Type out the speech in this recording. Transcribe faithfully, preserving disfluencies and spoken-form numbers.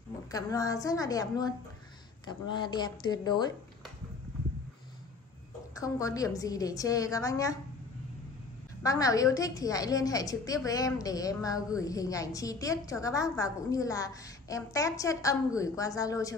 Một cặp loa rất là đẹp luôn. Cặp loa đẹp tuyệt đối, không có điểm gì để chê các bác nhé. Bác nào yêu thích thì hãy liên hệ trực tiếp với em để em gửi hình ảnh chi tiết cho các bác, và cũng như là em test chất âm gửi qua Zalo cho.